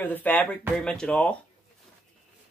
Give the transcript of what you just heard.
Of the fabric very much at all.